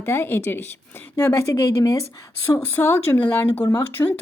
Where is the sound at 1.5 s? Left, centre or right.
Left.